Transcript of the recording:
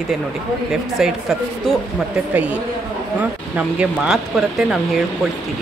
ಇದೆ ನೋಡಿ, left side ಕತ್ತು ಮತ್ತು ಕೈ. ನಮಗೆ ಮಾತು ಬರುತ್ತೆ, ನಾವು ಹೇಳ್ಕೊಳ್ತೀವಿ.